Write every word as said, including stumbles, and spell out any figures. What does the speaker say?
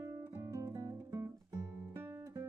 (no speech)